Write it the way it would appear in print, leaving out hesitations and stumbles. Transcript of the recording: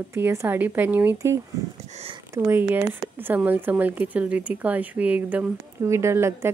होती है, साड़ी पहनी हुई थी तो वही है, संभल संभल के चल रही थी काशवी एकदम, क्योंकि डर लगता है।